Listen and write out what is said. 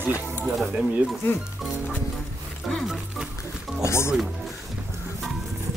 Já dá até medo. Ó o bagulho.